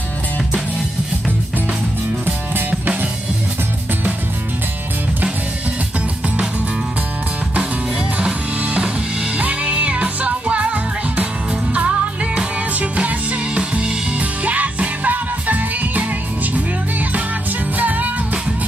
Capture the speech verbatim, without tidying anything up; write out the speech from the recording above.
Many years of worry, all it is your blessing. Guessing about a things you really ought to know.